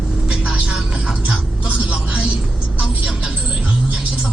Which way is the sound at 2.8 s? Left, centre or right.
Centre.